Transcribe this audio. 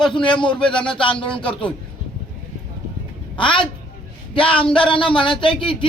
पासून या मोरबे धरणाचं आंदोलन करतोय. आज त्या आमदारांना म्हणायचं आहे की.